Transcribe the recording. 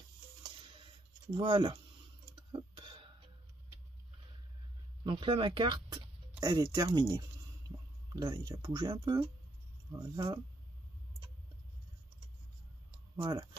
Voilà. Hop. Donc là, ma carte, elle est terminée. Là, il a bougé un peu. Voilà. Voilà.